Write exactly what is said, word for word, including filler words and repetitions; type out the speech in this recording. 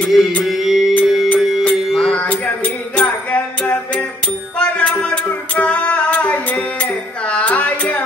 மாயமிதகலவே பரமருள் காயே காய.